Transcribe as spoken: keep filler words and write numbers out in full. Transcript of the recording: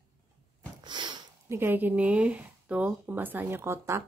Ini kayak gini tuh kemasannya kotak.